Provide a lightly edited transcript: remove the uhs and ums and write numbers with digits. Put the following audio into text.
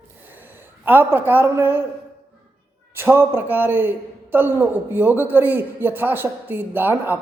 આ પ્રકારના 6 પ્રકારે તલનો ઉપયોગ કરી યથાશક્તિ દાન.